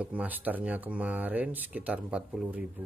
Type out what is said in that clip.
Untuk masternya kemarin sekitar 40.000.